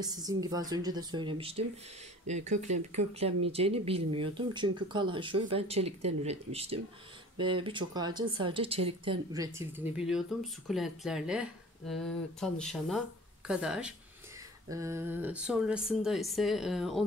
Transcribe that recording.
Sizin gibi az önce de söylemiştim. Köklenmeyeceğini bilmiyordum. Çünkü kalanşoyu ben çelikten üretmiştim. Ve birçok ağacın sadece çelikten üretildiğini biliyordum. Sukulentlerle tanışana kadar. Sonrasında ise